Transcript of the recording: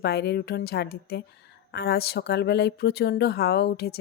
বাইরের উঠোন ঝাড় দিতে। আর আজ সকালবেলায় প্রচণ্ড হাওয়া উঠেছে।